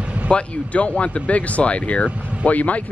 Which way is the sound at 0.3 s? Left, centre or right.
Left.